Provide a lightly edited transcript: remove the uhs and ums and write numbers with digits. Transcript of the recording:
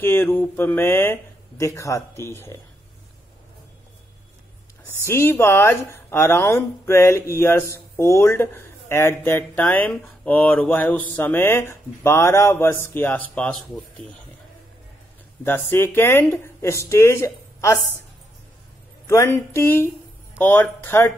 के रूप में दिखाती है। She was around 12 years old at that time, और वह उस समय 12 वर्ष के आसपास होती हैं। The second stage us 20 और 30।